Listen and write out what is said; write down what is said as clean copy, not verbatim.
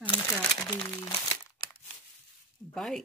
I got the bite.